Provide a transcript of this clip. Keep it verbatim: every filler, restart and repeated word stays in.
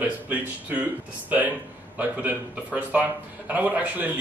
Bleach to the stain like we did the first time. And I would actually